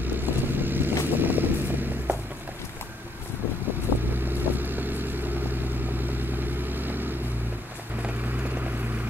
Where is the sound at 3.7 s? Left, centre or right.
Right.